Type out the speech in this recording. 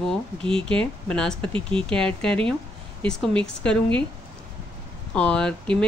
वो घी के, बनास्पति घी के ऐड कर रही हूँ। इसको मिक्स करूँगी और कीमे।